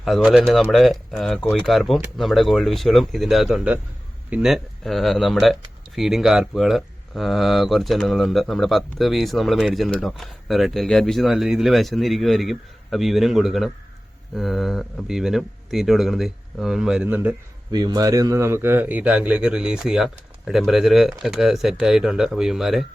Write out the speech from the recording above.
അതുപോലെ തന്നെ നമ്മുടെ കോഴിക്കാർപ്പും നമ്മുടെ ഗോൾഡ് ഫിഷുകളും ഇതിന്റെ അകത്തുണ്ട്. പിന്നെ നമ്മുടെ ഫീഡിങ് കാർപ്പുകൾ കുറച്ച് എണ്ണങ്ങളുണ്ട്. നമ്മുടെ 10 പീസ് നമ്മൾ മേടിച്ചിട്ടുണ്ട് കേട്ടോ. Red tail cat fish നല്ല രീതിയിൽ വിശന്നിരിക്കുമായിരിക്കും. അപ്പോൾ ഇവനും കൊടുക്കണം. അപ്പോൾ ഇവനും തീറ്റ കൊടുക്കണത് അവൻ വരുന്നുണ്ട്. അപ്പോൾ ഇവന്മാരെ ഒന്ന് നമുക്ക് ഈ ടാങ്കിലേക്ക് റിലീസ് ചെയ്യാം. ടെമ്പറേച്ചർ ഒക്കെ സെറ്റ് ആയിട്ടുണ്ട്. അപ്പോൾ ഇവന്മാരെ